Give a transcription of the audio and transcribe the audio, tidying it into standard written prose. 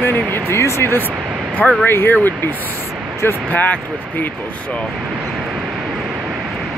Many of you, do you see this part right here would be just packed with people, so.